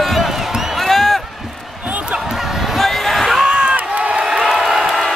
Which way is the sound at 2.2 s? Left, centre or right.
Centre.